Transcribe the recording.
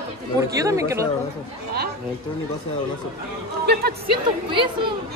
Porque yo también quiero. El electrónico hace donazo. Cuesta 800 pesos.